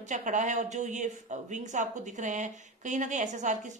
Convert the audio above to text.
बच्चा खड़ा है और जो ये विंग्स आपको दिख रहे हैं, कहीं ना कहीं एसएसआर की।